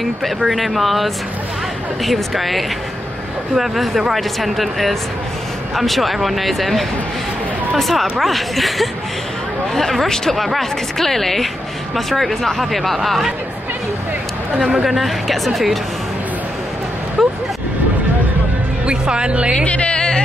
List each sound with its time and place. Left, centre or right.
0.5 s speech: centre
10.3 s speech: centre
14.7 s speech: centre
17.2 s a sound: centre
18.9 s speech: right
19.6 s music: left